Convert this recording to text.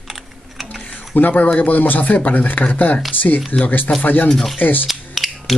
Una prueba que podemos hacer para descartar si lo que está fallando es